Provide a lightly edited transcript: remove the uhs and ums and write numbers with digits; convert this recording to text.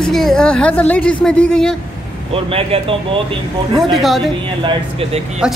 ये हैज़र लाइट इसमें दी गई हैं और मैं कहता हूँ बहुत इंपॉर्टेंट वो दिखा दें। लाइट्स के देखिए।